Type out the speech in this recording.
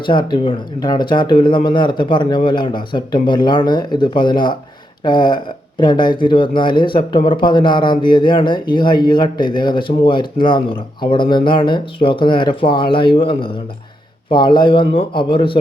Chart view ആണ്. Intraday chart വ്യൂവിൽ നമ്മൾ നേരത്തെ പറഞ്ഞ പോലെ കണ്ട സെപ്റ്റംബറിലാണ് ഇത് 2024 സെപ്റ്റംബർ 16-ാം തീയതിയാണ് ഈ ഹൈ കട്ട് ചെയ്തത്, ഏകദേശം 3400. അവിടെ നിന്നാണ് സ്റ്റോക്ക് നേരെ ഫാളായി വന്നത്. കണ്ട, ഫാളായി വന്നു. അപ്പോൾ.